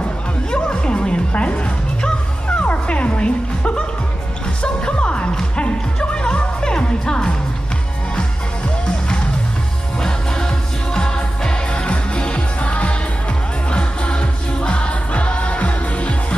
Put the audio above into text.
Your family and friends become our family. So come on and join our family time. Welcome to our family time. Welcome to our brotherly.